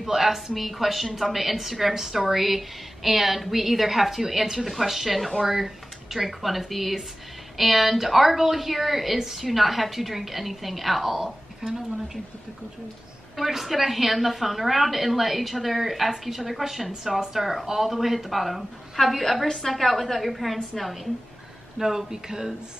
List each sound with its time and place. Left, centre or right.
0.0 s a woman's voice: centre
13.4 s a woman's voice: centre
19.4 s a woman's voice: centre
19.7 s a woman's voice: centre
21.7 s speech: centre